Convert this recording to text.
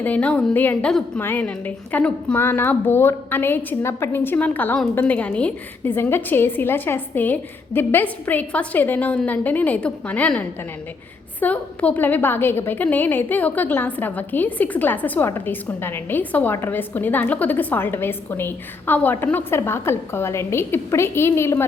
ఏదైనా ఉంది అంటే అది ఉప్మాయేనండి. కానీ ఉప్మానా బోర్ అనే చిన్నప్పటి నుంచి మనకు అలా ఉంటుంది. కానీ నిజంగా చేసి ఇలా చేస్తే the best breakfast ఏదైనా ఉందంటే నేనైతే ఉప్మానే అని అంటానండి. సో పోపులు అవి బాగా ఎగిపోయాక నేనైతే ఒక గ్లాస్ రవ్వకి 6 గ్లాసెస్ వాటర్ తీసుకుంటానండి. సో వాటర్ వేసుకుని దాంట్లో కొద్దిగా సాల్ట్ వేసుకుని ఆ వాటర్ను ఒకసారి బాగా కలుపుకోవాలండి. ఇప్పుడే ఈ నీళ్ళు.